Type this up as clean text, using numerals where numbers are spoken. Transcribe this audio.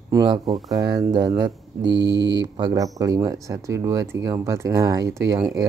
Melakukan download di paragraf kelima, 1 2 3 4. Nah, itu yang